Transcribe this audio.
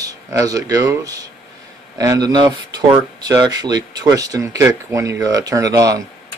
as it goes, and enough torque to actually twist and kick when you turn it on.